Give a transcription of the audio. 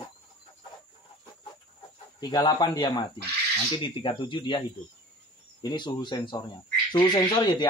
38 dia mati. Nanti di 37 dia hidup. Ini suhu sensornya. Suhu sensor ya di